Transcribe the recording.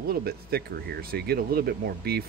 A little bit thicker here, so you get a little bit more beef.